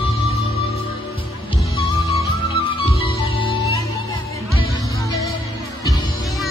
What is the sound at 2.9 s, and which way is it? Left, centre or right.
Music, centre.